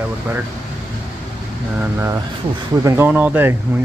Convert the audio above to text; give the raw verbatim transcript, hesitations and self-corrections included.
That look better. And uh, oof, we've been going all day. We